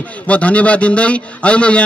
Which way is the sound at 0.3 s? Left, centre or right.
Left.